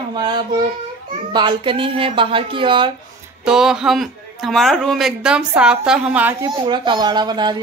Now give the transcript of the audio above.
हमारा वो बालकनी है बाहर की ओर, तो हमारा रूम एकदम साफ था, हम आके पूरा कबाड़ा बना दिया।